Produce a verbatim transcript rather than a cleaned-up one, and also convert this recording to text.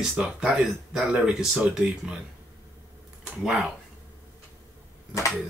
Stuff. That is, that lyric is so deep, man. Wow. That is.